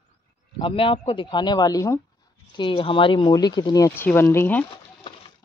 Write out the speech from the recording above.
अब मैं आपको दिखाने वाली हूँ कि हमारी मूली कितनी अच्छी बन रही है।